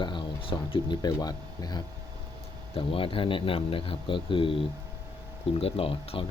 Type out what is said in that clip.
ก็เอา 2 จุดนี้ไปวัดนะครับ แต่ว่าถ้าแนะนำนะครับก็คือ คุณก็ต่อเข้า